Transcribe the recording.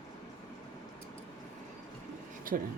చూడండి.